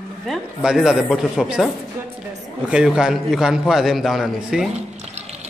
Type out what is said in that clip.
But these are the bottle soaps, huh? Okay, you can pour them down and you see.